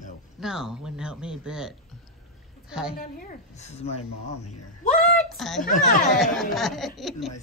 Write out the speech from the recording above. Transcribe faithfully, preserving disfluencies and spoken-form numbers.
No. No, wouldn't help me a bit. What's going on down here? This is my mom here. What? Hi. And my